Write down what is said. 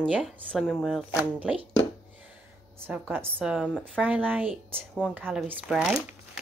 Yeah, Slimming World friendly. So I've got some Frylight 1 calorie spray.